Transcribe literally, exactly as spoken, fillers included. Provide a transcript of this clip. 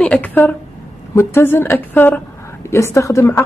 أكثر، متزن أكثر، يستخدم.